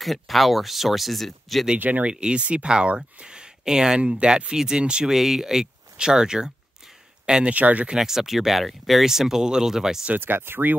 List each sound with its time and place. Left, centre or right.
0.0 s speech: centre
1.8 s speech: right
2.0 s speech: centre
5.1 s speech: centre
7.5 s speech: right
7.9 s speech: centre
10.1 s speech: right